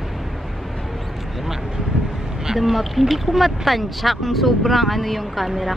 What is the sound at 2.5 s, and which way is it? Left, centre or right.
Speech, centre.